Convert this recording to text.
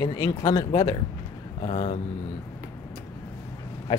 In inclement weather. I